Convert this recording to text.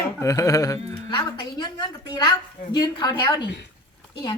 ลาวก็ตีย้อนๆ ก็ตีลาว ยืนเข้าแถวนี่ อีหยัง